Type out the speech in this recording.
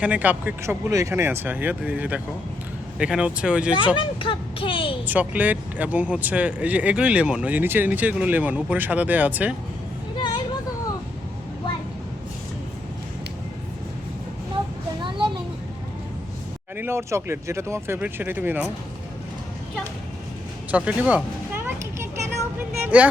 এখানে কাপকেক সবগুলো এখানে আছে আহিয়াত, এই যে দেখো, এখানে হচ্ছে ওই যে Lemon cupcake. Chocolate এবং হচ্ছে এই যে এগুলোই লেমন, ওই যে নিচে নিচে এগুলো লেমন, উপরে সাদা দেওয়া আছে। এগুলো তো white. Nope, they're not lemon. Vanilla or chocolate, যেটা তোমার ফেভারিট সেটাই তুমি নাও। চকলেট নিবা? Mama, can I open them?